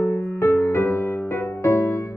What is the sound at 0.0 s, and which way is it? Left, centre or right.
Music, left.